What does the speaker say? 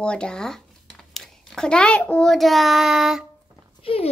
Order? Could I order?